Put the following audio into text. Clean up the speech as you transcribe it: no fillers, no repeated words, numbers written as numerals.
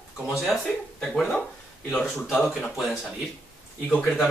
Cómo se hace, ¿de acuerdo? Y los resultados que nos pueden salir. Y concretamente